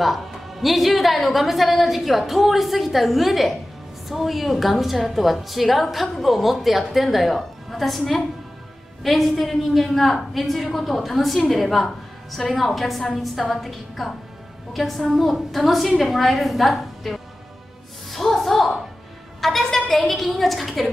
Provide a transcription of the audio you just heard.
20代のがむしゃらな時期は通り過ぎた上で、そういうがむしゃらとは違う覚悟を持ってやってんだよ。私ね、演じてる人間が演じることを楽しんでれば、それがお客さんに伝わって、結果お客さんも楽しんでもらえるんだって。そうそう、私だって演劇に命かけてる。